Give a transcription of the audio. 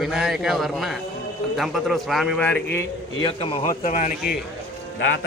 వినాయక వర్మ దంపతులు స్వామివారికి ఈ యొక్క మహోత్సవానికి దాత.